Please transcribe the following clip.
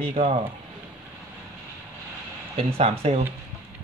ก็ เป็น 3 เซลล์